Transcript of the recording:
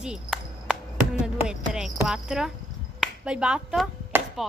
Sì. 1, 2, 3, 4. Poi batto e sposto.